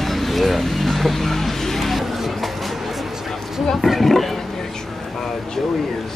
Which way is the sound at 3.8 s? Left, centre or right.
Centre.